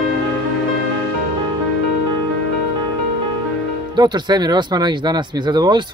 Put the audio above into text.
Dr. Semir Osmanagić, danas mi je zadovoljstvo.